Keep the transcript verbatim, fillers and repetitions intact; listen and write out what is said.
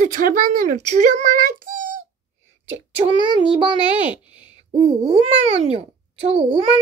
절반으로 줄여 말하기. 저, 저는 이번에 오, 오만 원이요. 저 오만.